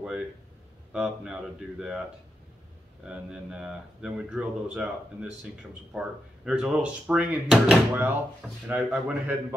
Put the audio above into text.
Way up now to do that. And then we drill those out, and this thing comes apart. There's a little spring in here as well, and I went ahead and